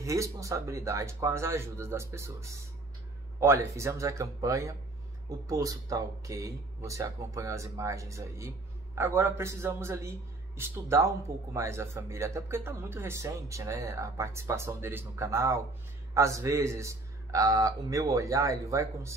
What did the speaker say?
Responsabilidade com as ajudas das pessoas. Olha, fizemos a campanha, o poço tá ok, você acompanhou as imagens aí. Agora precisamos ali estudar um pouco mais a família, até porque está muito recente, né, a participação deles no canal. Às vezes, o meu olhar ele vai